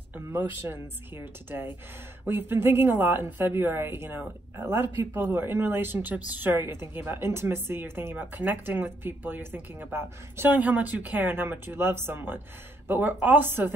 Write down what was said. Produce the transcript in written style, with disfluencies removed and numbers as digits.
Emotions here today. We've been thinking a lot in February, you know, a lot of people who are in relationships, sure, you're thinking about intimacy, you're thinking about connecting with people, you're thinking about showing how much you care and how much you love someone. But we're also